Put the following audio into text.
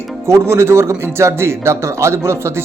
కోడుమూరు నియోజకవర్గం incharge doctor Adimulapu Satish.